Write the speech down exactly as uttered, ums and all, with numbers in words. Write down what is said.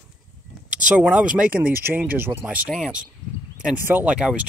So when I was making these changes with my stance and felt like I was